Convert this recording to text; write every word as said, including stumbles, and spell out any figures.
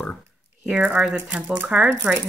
Here are the temple cards right